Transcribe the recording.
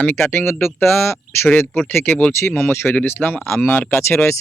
আমি কাটিং উদ্যোক্তা শরীয়তপুর থেকে বলছি, মোহাম্মদ শহীদুল ইসলাম। আমার কাছে রয়েছে।